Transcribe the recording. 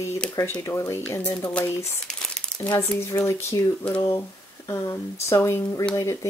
The crochet doily, and then the lace. It has these really cute little sewing related